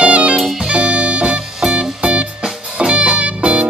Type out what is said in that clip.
(no speech)